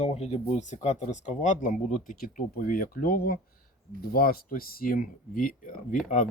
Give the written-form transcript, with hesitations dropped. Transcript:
На огляді будуть секатори з ковадлом, будуть такі топові, як Льово, 207 VA.